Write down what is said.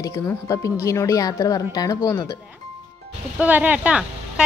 അപ്പോൾ പിങ്കിനോട് യാത്ര പറഞ്ഞിട്ടാണ് പോകുന്നത്. ഇപ്പൊ വരാട്ടാ.